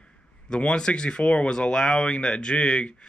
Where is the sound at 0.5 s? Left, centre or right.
Left.